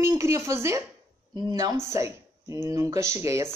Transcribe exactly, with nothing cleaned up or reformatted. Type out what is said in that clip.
Mim queria fazer? Não sei. Nunca cheguei a